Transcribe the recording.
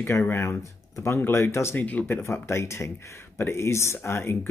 Go round. The bungalow does need a little bit of updating, but it is in